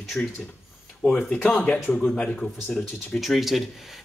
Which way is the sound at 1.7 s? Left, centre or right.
Left.